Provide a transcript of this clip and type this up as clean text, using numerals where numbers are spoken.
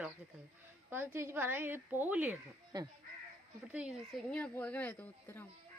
ഇളക്കി തന്നു. അപ്പോൾ അത് ചേച്ചി പറയാൻ ഇത് പോവില്ലായിരുന്നു. അപ്പോഴത്തെ ഇങ്ങനെ പോയേ ഉത്തരം.